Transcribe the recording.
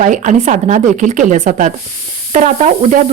आणि साधना देखील केल्या जातात. तर आता उद्या.